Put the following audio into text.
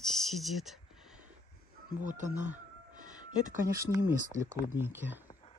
Сидит. Вот она. Это, конечно, не место для клубники.